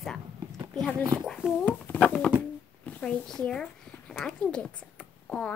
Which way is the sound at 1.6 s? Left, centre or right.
Left.